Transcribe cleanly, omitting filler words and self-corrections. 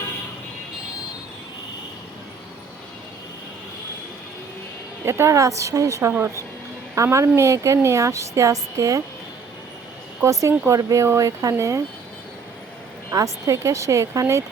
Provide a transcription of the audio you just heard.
এটা রাজশাহী শহর। আমার মেয়েকে নিয়ে আসছি আজকে, কোচিং করবে ও এখানে। আজ থেকে সে এখানেই।